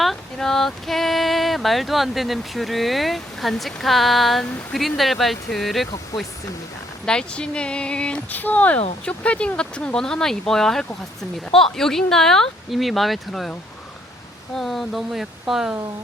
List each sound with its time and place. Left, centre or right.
0.0 s speech: centre
7.0 s speech: centre
8.3 s speech: left; by 13.5 s centre
14.5 s speech: centre